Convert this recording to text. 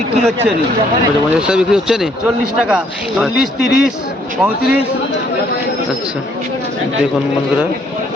বিক্রি হচ্ছে নি। আচ্ছা, 50 টাকা বিক্রি হচ্ছে নি? 40 টাকা, 40, 30, 35। আচ্ছা, দেখুন বন্ধুরা।